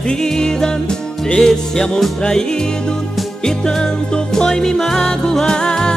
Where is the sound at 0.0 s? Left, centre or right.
Centre.